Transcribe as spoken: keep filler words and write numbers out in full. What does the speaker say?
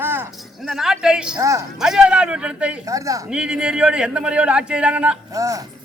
இந்த நாட்டை மரியாதை விட்டத்தை நீதி நெறியோடு எந்த முறையோடு ஆட்சி செய்யறாங்கன்னா.